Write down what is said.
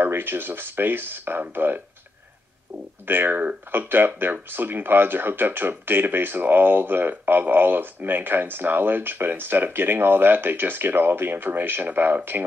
Reaches of space, but they're hooked up, their sleeping pods are hooked up to a database of all of mankind's knowledge, but instead of getting all that, they just get all the information about King